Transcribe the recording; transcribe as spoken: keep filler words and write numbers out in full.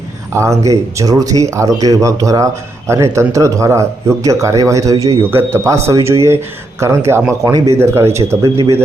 આ અંગે જરૂરથી આરોગ્ય વિભાગ દ્વારા અને તંત્ર દ્વારા યોગ્ય કાર્યવાહી થવી જોઈએ, યોગ્ય તપાસ થવી જોઈએ, કારણ કે આમાં કોની બેદરકારી છે? તબીબની બેદર.